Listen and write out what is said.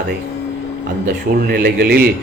அந்த சூழ்நிலைகளில்.